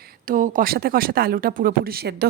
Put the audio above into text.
তো কষাতে কষাতে আলুটা পুরোপুরি সেদ্ধ।